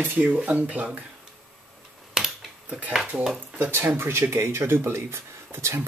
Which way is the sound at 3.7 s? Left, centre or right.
Right.